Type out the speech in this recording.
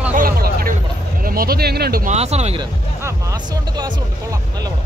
മൊത്തത്തിൽ എങ്ങനെയുണ്ട്? മാസമാണ് ഭയങ്കര. ആ മാസമുണ്ട്, ക്ലാസ്സും ഉണ്ട്, കൊള്ളാം, നല്ല പടം.